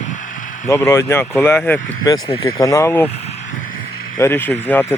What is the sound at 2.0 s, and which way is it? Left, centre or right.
Speech, left.